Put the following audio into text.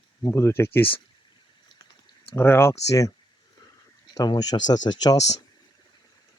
Будуть якісь реакції, тому що все це час.